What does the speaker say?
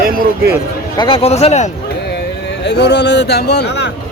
কাকা কত ছিলেন? এই গরু দাম বল।